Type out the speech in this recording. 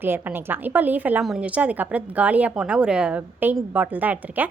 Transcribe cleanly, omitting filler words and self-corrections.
Clear பண்ணிக்கலாம். இப்போ leaf எல்லாம் முடிஞ்சிச்சு. அதுக்கப்புறம் காலியாக போன ஒரு பெயிண்ட் பாட்டில் தான் எடுத்திருக்கேன்.